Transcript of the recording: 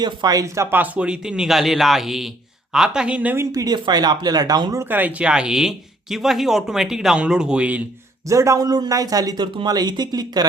फाईलचा पासवर्ड इथे निघालेला आहे. आता ही नवीन PDF file आपल्याला डाउनलोड करायची आहे किंवा ही ऑटोमॅटिक डाउनलोड होईल. जर डाउनलोड नाही झाली तर तुम्हाला इथे क्लिक करायचं.